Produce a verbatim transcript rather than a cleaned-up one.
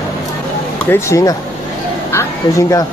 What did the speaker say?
幾錢啊？啊？幾錢斤？